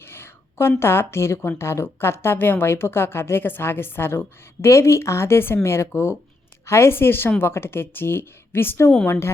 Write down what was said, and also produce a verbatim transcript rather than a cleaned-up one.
కొంత తేరుకుంటారు. కర్తవ్యం వైపుగా కదలిక సాగిస్తారు. దేవి ఆదేశం మేరకు హయశీర్షం ఒకటి తెచ్చి విష్ణువు మొండ.